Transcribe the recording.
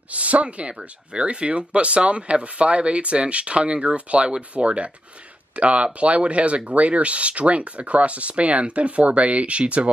Some campers, very few, but some have a 5/8 inch tongue and groove plywood floor deck. Plywood has a greater strength across the span than 4x8 sheets of